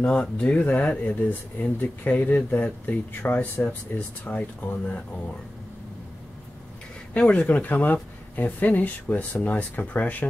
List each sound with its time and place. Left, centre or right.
0.0 s speech: centre
7.2 s speech: centre